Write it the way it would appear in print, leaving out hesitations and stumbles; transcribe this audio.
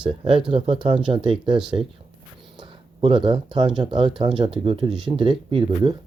Her tarafa tanjant eklersek burada tanjant artı tanjantı götürdüğü için direkt 1 bölü.